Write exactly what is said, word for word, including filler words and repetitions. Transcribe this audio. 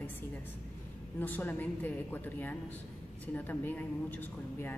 No solamente ecuatorianos, sino también hay muchos colombianos.